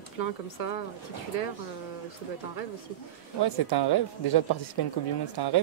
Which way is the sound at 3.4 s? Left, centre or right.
Left.